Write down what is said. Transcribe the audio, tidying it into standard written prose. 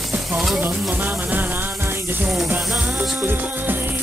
保存もままならないでしょうがない。